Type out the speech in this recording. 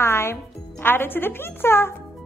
Time. Add it to the pizza.